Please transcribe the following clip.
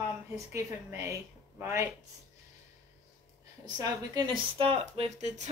Mum has given me, right? So we're going to start with the